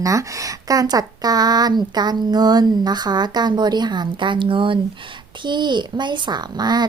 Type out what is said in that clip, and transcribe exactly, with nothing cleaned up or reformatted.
นะ การจัดการการเงินนะคะ การบริหารการเงินที่ไม่สามารถ